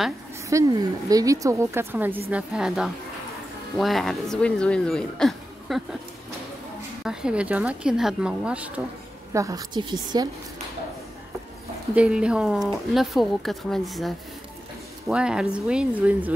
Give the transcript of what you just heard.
فن ب 8.99 اورو. هذا واعر زوين زوين زوين. حبيبه ديالنا كاين هاد النوار، شفتو fleurs artificielles داير ليهم 9.99 اورو. واعر زوين زوين زوين.